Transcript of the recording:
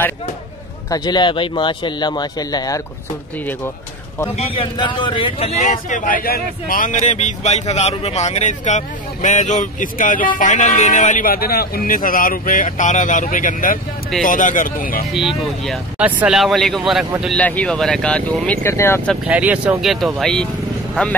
कजला है भाई, माशाल्लाह माशाल्लाह यार, खूबसूरती देखो। और मंडी के अंदर जो रेट चल रहे हैं इसके भाईजान मांग रहे हैं 20-22 हजार रुपए मांग रहे हैं इसका। मैं जो इसका जो फाइनल देने वाली बात है ना, 19,000 रुपए 18,000 रुपए के अंदर सौदा कर दूंगा। ठीक हो गया। अस्सलाम वालेकुम वरहमतुल्लाहि वबरकातुहू। उम्मीद करते हैं आप सब खैरियत से होंगे। तो भाई हम।